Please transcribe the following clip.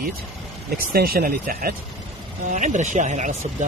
ال extension اللي تحت. عندنا أشياء هنا على الصدام.